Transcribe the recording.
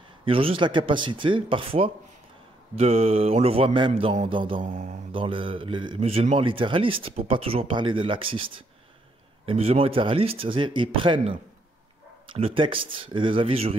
Ils ont juste la capacité, parfois, on le voit même dans les musulmans littéralistes, pour pas toujours parler des laxistes. Les musulmans littéralistes, c'est-à-dire ils prennent le texte et des avis juridiques.